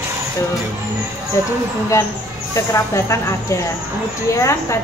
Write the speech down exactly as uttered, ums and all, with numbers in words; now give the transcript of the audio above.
Tuh. Jadi hubungan kekerabatan ada. Kemudian tadi.